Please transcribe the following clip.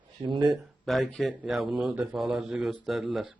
Şimdi belki ya bunu defalarca gösterdiler.